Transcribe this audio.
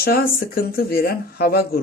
Aşağı sıkıntı veren hava.